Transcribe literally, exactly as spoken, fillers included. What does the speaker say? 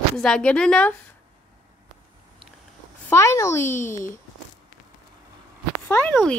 Is that good enough? Finally! Finally!